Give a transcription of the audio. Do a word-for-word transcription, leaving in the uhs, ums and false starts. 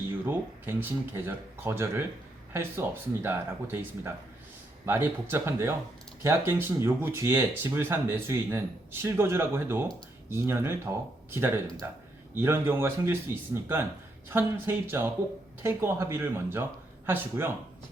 이유로 갱신 개절, 거절을 할 수 없습니다. 라고 되어 있습니다. 말이 복잡한데요. 계약갱신 요구 뒤에 집을 산 매수인은 실거주라고 해도 이 년을 더 기다려야 됩니다. 이런 경우가 생길 수 있으니까 현 세입자와 꼭 퇴거 합의를 먼저 하시고요.